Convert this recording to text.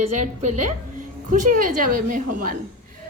Dessert পেলে খুশি হয়ে যাবে মেহমান।